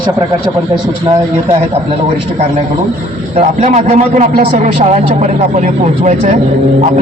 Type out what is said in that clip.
अशा प्रकारच्या पण काही सूचना येत आहेत आपल्याला वरिष्ठ कार्यालयाकडून, तर आपल्या माध्यमातून आपल्या सर्व शाळांच्या पर्यंत आपण हे पोहोचवायचं आहे.